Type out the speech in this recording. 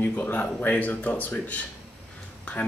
You've got like waves of dots which kind